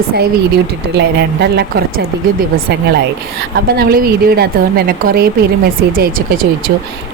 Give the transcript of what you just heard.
ദിവസമായി വീഡിയോ ഇട്ടിട്ടില്ല, രണ്ടല്ല കുറച്ചധികം ദിവസങ്ങളായി. അപ്പോൾ നമ്മൾ വീഡിയോ ഇടാത്തത് കൊണ്ട് തന്നെ കുറേ പേര് മെസ്സേജ് അയച്ചൊക്കെ ചോദിച്ചു.